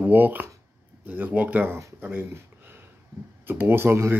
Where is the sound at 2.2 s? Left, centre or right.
Right.